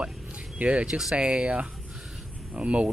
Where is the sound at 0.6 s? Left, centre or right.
Right.